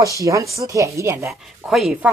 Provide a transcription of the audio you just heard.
喜欢吃甜一点的，可以放。